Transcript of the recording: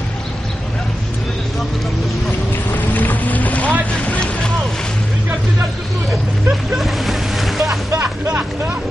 Ajde, spričaj malo! Vidi kako se dečko trudi!